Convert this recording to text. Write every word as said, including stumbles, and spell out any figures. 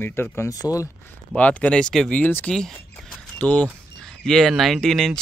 Meter console. बात करें इसके व्हील्स की तो ये है नाइनटीन इंच।